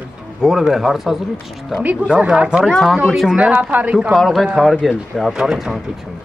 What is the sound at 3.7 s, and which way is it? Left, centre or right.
Speech, right.